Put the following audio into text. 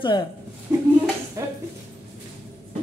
Sir.